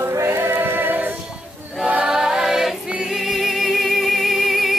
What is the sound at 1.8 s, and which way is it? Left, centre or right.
Choir, right.